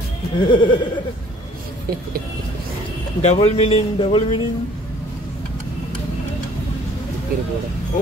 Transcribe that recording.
Double meaning, double meaning.